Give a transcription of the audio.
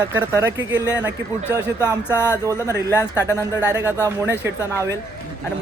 तरक्की केली आहे. नक्की पुढच्या वर्षी तर आमचा जो बोलतो ना रिलायन्स टाटानंतर डायरेक्ट आता मोने शेठचं नाव येईल आणि.